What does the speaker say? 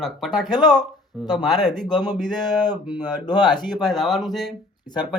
પટા ખેલો તો મારે હજી ગામમાં બીજે ડોહા હાસી પાસે જવાનું છે, સરપંચ.